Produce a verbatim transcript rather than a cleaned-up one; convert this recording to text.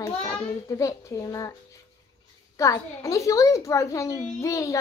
My side moved a bit too much. Guys, and if yours is broken and you really don't